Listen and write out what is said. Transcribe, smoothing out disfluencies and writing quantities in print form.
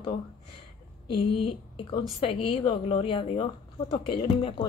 Y he conseguido, gloria a Dios, fotos que yo ni me acuerdo.